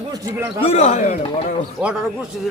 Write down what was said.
গোষ্ঠী। অর্ডার গোষ্ঠী।